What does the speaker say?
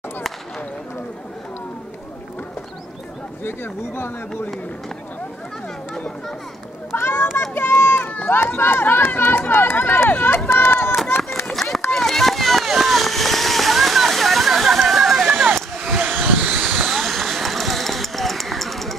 Že tě huba nebolí. Pojď, pojď, pojď, pojď, pojď, pojď, pojď!